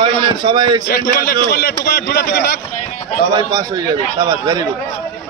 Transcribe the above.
সবাই সবাই পাস হয়ে যাবে, সাবাস, ভেরি গুড।